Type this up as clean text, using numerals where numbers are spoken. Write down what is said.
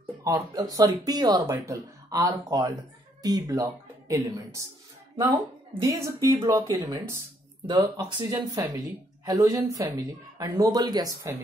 or sorry, p orbital are called p block elements. Now these p block elements, the oxygen family, halogen family and noble gas family.